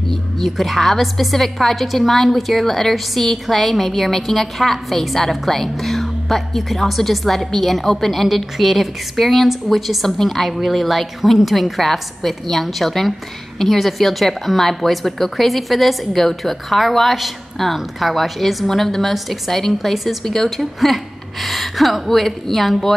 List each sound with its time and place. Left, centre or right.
0.1 s a woman's voice: centre